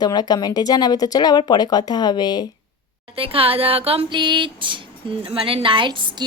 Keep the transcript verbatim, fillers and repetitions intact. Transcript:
তোমরা কমেন্টে জানাবে। তো চলো, আবার পরে কথা হবে। রাতে খাওয়া দাওয়া কমপ্লিট, মানে নাইট।